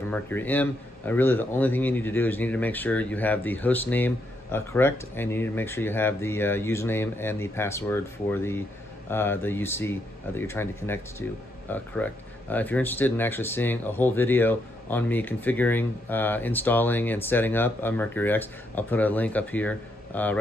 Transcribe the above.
Mercury M, really the only thing you need to do is you need to make sure you have the host name correct, and you need to make sure you have the username and the password for the UC that you're trying to connect to correct. If you're interested in actually seeing a whole video on me configuring, installing, and setting up a MercuryX, I'll put a link up here.